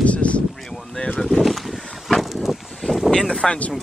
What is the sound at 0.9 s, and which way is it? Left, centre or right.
Boat, left.